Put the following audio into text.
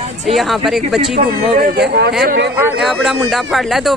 यहाँ पर एक बच्ची गुम हो गई है। अपना मुंडा फड़ लै। दो।